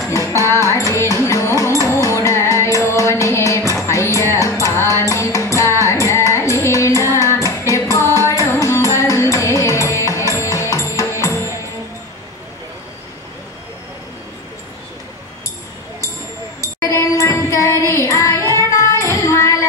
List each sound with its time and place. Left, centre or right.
0.1 s music: left
16.6 s music: left
18.4 s child singing: right
18.8 s music: left